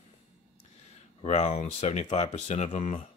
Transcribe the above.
Around 75% of them